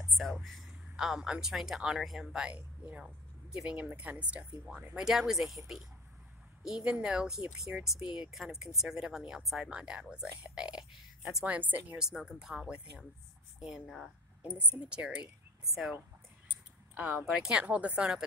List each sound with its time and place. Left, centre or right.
0.2 s speech: centre
4.6 s speech: centre
11.4 s speech: centre
12.0 s speech: centre
14.6 s speech: centre
15.6 s speech: centre
16.9 s speech: centre
17.2 s speech: centre
17.6 s speech: centre